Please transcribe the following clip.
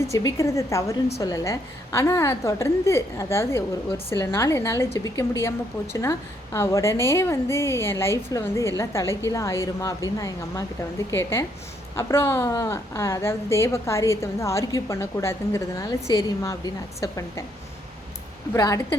ஜெபிக்கிறது தவறுன்னு சொல்லலை. ஆனால் தொடர்ந்து, அதாவது ஒரு சில நாள் என்னால் ஜெபிக்க முடியாமல் போச்சுன்னா உடனே வந்து என் லைஃப்பில் வந்து எல்லாம் தலைகீழாக ஆயிருமா அப்படின்னு நான் எங்கள் அம்மாக்கிட்ட வந்து கேட்டேன். அப்புறம் அதாவது தேவ காரியத்தை வந்து ஆர்கியூ பண்ணக்கூடாதுங்கிறதுனால சரிம்மா அப்படின்னு அக்செப்ட் பண்ணிட்டேன். அப்புறம் அடுத்த